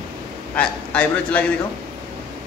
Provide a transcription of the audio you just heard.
Eyebrow चला के दिखाओ।